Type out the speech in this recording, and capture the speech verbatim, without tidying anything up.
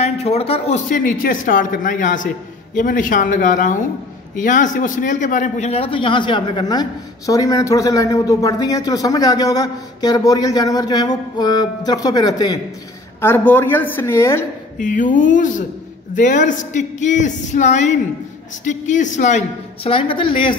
Line छोड़कर उससे नीचे स्टार्ट करना है। यहाँ से ये मैं निशान लगा रहा हूँ, यहाँ से वो स्नेल के बारे में पूछना चाह रहा तो यहाँ से आपने करना है। सॉरी मैंने थोड़ा सा लाइनें वो दो पढ़ दी हैं, चलो समझ आ गया होगा कि अर्बोरियल जानवर जो है वो दरख्तों पे रहते हैं। Arboreal snail use their sticky slime, sticky slime, slime कहते हैं लेस।